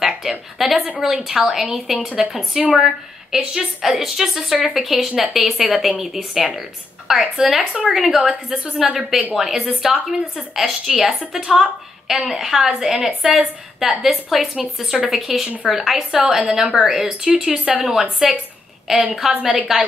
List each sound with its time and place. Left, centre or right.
0.0 s a sound: centre
1.0 s a woman's voice: centre
7.1 s a woman's voice: centre
7.9 s a woman's voice: centre
17.3 s speech: right
17.8 s a woman's voice: centre